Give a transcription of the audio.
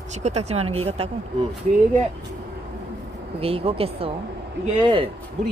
지코딱지만한 게 익었다고? 응, 세 개. 그게 익었겠어. 이게 물이.